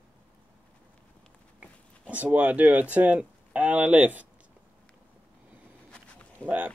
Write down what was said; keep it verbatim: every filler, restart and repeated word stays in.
So what I do, I turn and I lift. That.